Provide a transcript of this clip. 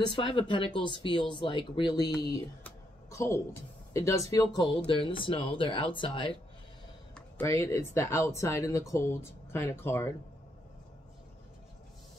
This Five of Pentacles feels like really cold. It does feel cold. They're in the snow. They're outside, right? It's the outside in the cold kind of card.